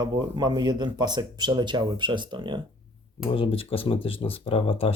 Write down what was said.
Bo mamy jeden pasek przeleciały przez to, nie? Może być kosmetyczna sprawa.